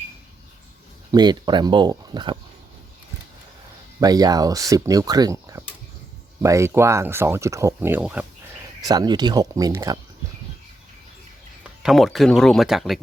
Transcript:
มีดแรมโบ้นะครับ ใบยาว 10 นิ้วครึ่งครับ ใบกว้าง 2.6 นิ้วครับ สันอยู่ที่ 6 มิลครับ ทั้งหมดขึ้นรูปมาจากเหล็ก